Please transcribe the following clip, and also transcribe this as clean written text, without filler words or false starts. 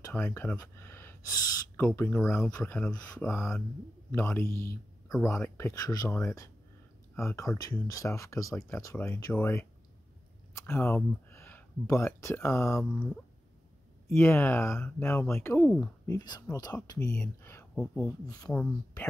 Time kind of scoping around for kind of naughty erotic pictures on it, cartoon stuff, because like that's what I enjoy. But yeah, now I'm like, oh, maybe someone will talk to me and we'll form